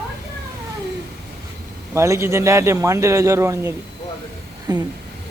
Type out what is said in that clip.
வலிக்கு சென்றாட்டி மண்டியில் சோறு சரி.